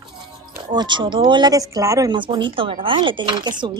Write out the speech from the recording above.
8 dólares, claro, el más bonito, ¿verdad? Le tenían que subir.